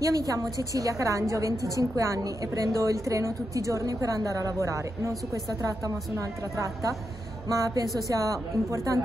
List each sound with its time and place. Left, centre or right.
0.0 s a woman's voice: right